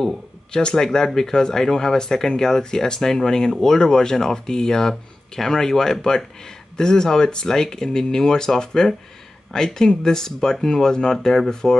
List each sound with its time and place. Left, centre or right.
0.0 s speech: left